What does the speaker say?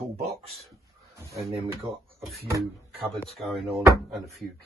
Box, and then we've got a few cupboards going on and a few.